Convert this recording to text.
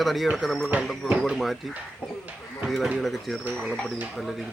തടികളൊക്കെ നമ്മൾ കണ്ടപ്പോൾ ഒരുപാട് മാറ്റി പുതിയ തടികളൊക്കെ ചേർത്ത് വള്ളംപണി നല്ല രീതിയിൽ.